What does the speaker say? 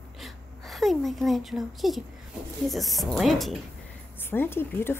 Hi, Michelangelo. He's a slanty, slanty, beautiful.